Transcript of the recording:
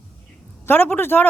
ধরো পুটুস ধরো।